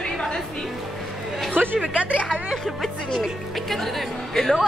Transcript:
خشي في الكادر يا حبيبي، يخرب بيت سنينك. الكادر ده اللي هو.